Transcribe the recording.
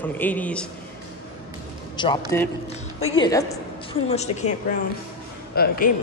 From the 80s. Dropped it. But yeah, that's pretty much the campground game.